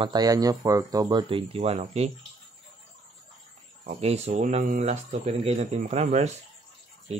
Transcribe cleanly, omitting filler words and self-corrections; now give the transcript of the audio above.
Matayan nyo for October 21, okay? Okay, so unang last to guide natin mga numbers.